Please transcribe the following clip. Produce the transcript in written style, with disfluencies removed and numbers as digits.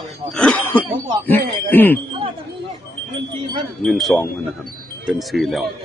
ผมบอกให้ 14,000 12,000 นะครับ เพิ่นซื้อแล้ว